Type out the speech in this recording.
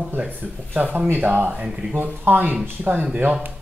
complex, 복잡합니다. And 그리고 time, 시간인데요.